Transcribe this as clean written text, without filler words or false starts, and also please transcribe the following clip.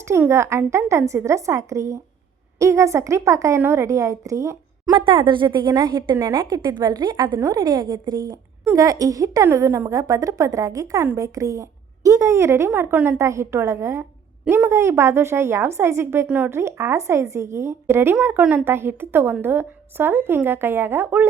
ಹಿಂಗೆ ಅಂಟಂಟ್ ಅನ್ಸಿದ್ರೆ ಸಾಕ್ರಿ. ಈಗ ಸಕ್ರೆ ಪಾಕ ಏನೋ ರೆಡಿ ಆಯ್ತ್ರಿ. ಮತ್ತು ಅದ್ರ ಜೊತೆಗಿನ ಹಿಟ್ಟು ನೆನೆಯಾಕೆ ಇಟ್ಟಿದ್ವಲ್ರಿ, ಅದನ್ನು ರೆಡಿ ಆಗೈತ್ರಿ. ಹಿಂಗೆ ಈ ಹಿಟ್ಟು ಅನ್ನೋದು ನಮ್ಗೆ ಪದ್ರ ಪದ್ರಾಗಿ ಕಾಣ್ಬೇಕ್ರಿ. ಈಗ ಈ ರೆಡಿ ಮಾಡ್ಕೊಂಡಂಥ ಹಿಟ್ಟೊಳಗೆ ನಿಮ್ಗೆ ಈ ಬಾದುಷಾ ಯಾವ ಸೈಜಿಗೆ ಬೇಕು ನೋಡ್ರಿ, ಆ ಸೈಜಿಗೆ ರೆಡಿ ಮಾಡ್ಕೊಂಡಂಥ ಹಿಟ್ಟು ತಗೊಂಡು ಸ್ವಲ್ಪ ಹಿಂಗೆ ಕೈಯಾಗ ಉಳ್ಳಿ.